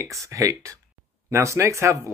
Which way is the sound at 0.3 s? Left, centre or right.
Right.